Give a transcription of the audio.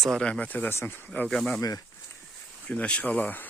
Sağ rəhmət eləsin. Əlqəm əmi, Günəş xala.